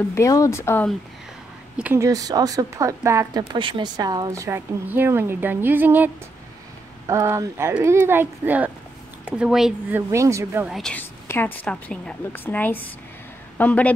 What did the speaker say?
Builds, you can just also put back the push missiles right in here when you're done using it. I really like the way the wings are built. I just can't stop saying that looks nice. But I